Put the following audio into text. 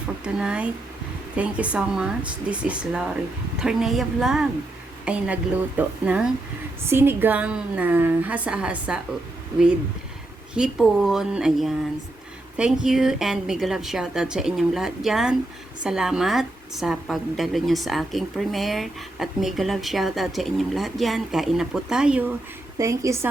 For tonight. Thank you so much. This is Lori Tornea Vlog ay nagluto ng sinigang na hasa-hasa with hipon. Ayan. Thank you and mega love shoutout sa inyong lahat dyan. Salamat sa pagdalo nyo sa aking premiere at mega love shoutout sa inyong lahat dyan. Kain na po tayo. Thank you so